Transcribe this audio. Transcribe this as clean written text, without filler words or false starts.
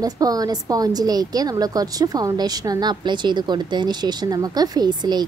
സ്പോഞ്ചിലേക്ക് നമ്മൾ കുറച്ച് ഫൗണ്ടേഷൻ ഒന്ന് അപ്ലൈ ചെയ്ത് കൊടുത്തതിന് ശേഷം നമുക്ക് ഫേസിലേക്ക്